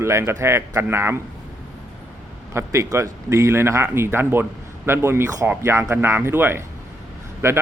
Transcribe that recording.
แรงกระแทกกันน้ำ พลาสติกก็ดีเลยนะฮะนี่ด้านบน ด้านบนมีขอบยางกันน้ำให้ด้วย และ